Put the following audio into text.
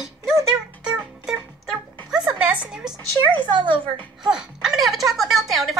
No, there was a mess and there was cherries all over. Oh, I'm gonna have a chocolate meltdown if